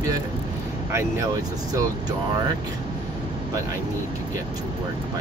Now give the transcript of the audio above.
I know it's still dark, but I need to get to work by